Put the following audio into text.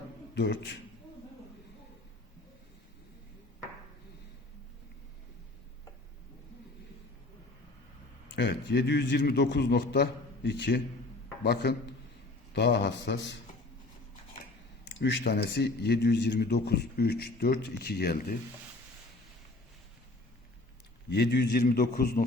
4. Evet, 729.2. Bakın daha hassas. 3 tanesi 729 3 4 2 geldi. 729.